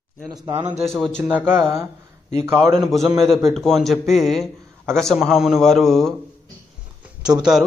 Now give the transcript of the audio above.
నేను స్నానం చేసి వచ్చిందాక ఈ కావడిని భుజం మీద పెట్టుకో అని చెప్పి అగస్త్య మహాముని వారు చెబుతారు.